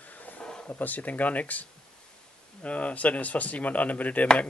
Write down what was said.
Da passiert dann gar nichts. Es sei denn, es fasst jemand an, dann würde der merken,